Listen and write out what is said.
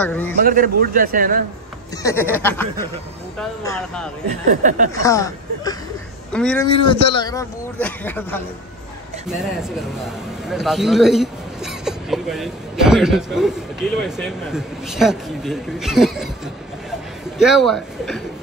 मगर तेरे बूट जैसे है ना। बूटा तो मार खा गए। हाँ, अमीर अमीर बच्चा लग रहा है, बूट देख साले। मैं ना ऐसे करूंगा। अकील भाई। अकील भाई, क्या रेट है इसका? अकील भाई सेल में। क्या हुआ है?